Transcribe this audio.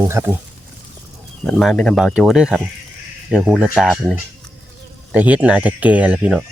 ครับนี่ มันมาเป็นบ่าวโจเด้อครับ เรือหูเรือตาเป็นนี่ แต่เฮ็ดน่าจะแก่แล้วพี่น้อง